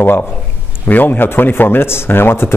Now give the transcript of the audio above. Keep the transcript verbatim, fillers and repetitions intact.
Wow, we only have twenty-four minutes, and I wanted to